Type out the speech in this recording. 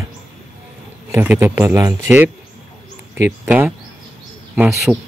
Udah kita buat lancip, kita masuk.